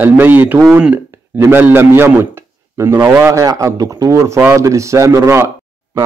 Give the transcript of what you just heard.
الميتون لمن لم يمت، من روائع الدكتور فاضل السامرائي.